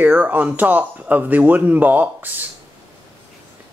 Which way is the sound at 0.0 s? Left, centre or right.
Right.